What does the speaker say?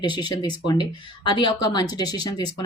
Decision తీసుకోండి. అది ఒక మంచి డెసిషన్ తీసుకుని.